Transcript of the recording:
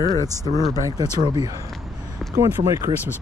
It's the riverbank. That's where I'll be going for my Christmas.